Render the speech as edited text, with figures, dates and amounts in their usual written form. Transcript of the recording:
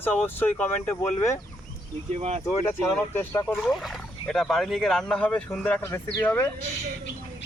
অবশ্যই কমেন্টে বলবে। তো এটা ছাড়ানোর চেষ্টা করব। এটা বাড়ি নিয়ে গিয়ে রান্না হবে, সুন্দর একটা রেসিপি হবে।